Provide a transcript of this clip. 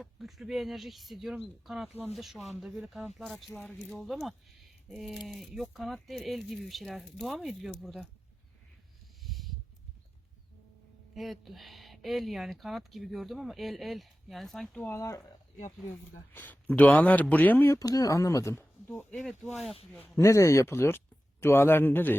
Güçlü bir enerji hissediyorum. Kanatlandı şu anda. Böyle kanatlar açılar gibi oldu ama yok kanat değil, el gibi bir şeyler. Dua mı ediliyor burada? Evet, el yani kanat gibi gördüm ama el yani sanki dualar yapılıyor burada. Dualar buraya mı yapılıyor anlamadım. Evet, dua yapılıyor burada. Nereye yapılıyor? Dualar nereye?